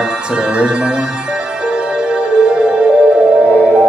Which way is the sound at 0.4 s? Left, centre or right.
Right.